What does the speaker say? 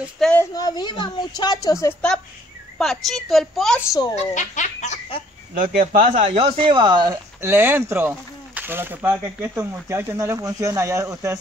Ustedes no avivan, muchachos, está pachito el pozo. Lo que pasa, yo sí va, le entro. Pero lo que pasa es que aquí a estos muchachos no les funciona, ya ustedes.